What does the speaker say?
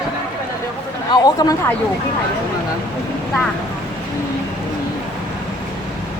เอาโอ๊กกำลังถ่ายอยู่พี่ถ่ายอยู่ จ้า